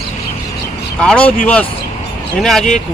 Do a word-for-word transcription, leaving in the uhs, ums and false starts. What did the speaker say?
કાળો દિવસ એને આજે એક.